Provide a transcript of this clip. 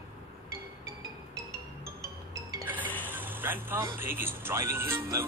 Grandpa Pig is driving his motor.